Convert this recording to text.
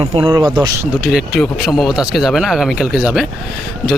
15 বা 10 দুটির একটিও খুব সম্ভবত আজকে যাবে না, আগামীকালকে যাবে।